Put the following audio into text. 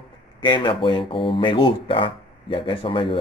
que me apoyen con un me gusta, ya que eso me ayuda.